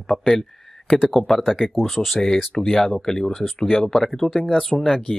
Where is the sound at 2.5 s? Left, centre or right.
Left; by 4.6 s centre.